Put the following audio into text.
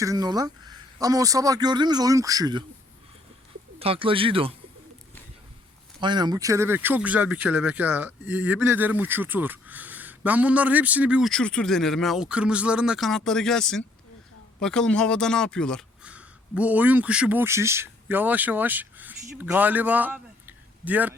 Şirinli olan. Ama o sabah gördüğümüz oyun kuşuydu. Taklacıydı o. Aynen, bu kelebek çok güzel bir kelebek ha. Yemin ederim uçurtulur. Ben bunların hepsini bir uçurtur denerim ha. O kırmızıların da kanatları gelsin. Bakalım havada ne yapıyorlar. Bu oyun kuşu boş iş. Yavaş yavaş galiba diğer.